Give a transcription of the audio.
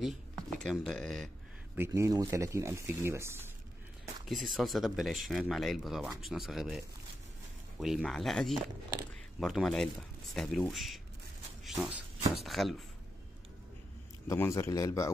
دي بكام بقى؟ ب32,000 جنيه بس. كيس الصلصة ده ببلاش هناك مع العلبة طبعا، مش ناقصة غباء. والمعلقة دي برضو مع العلبة، متستهبلوش، مش ناقصة، مش ناقصة تخلف. ده منظر العلبة.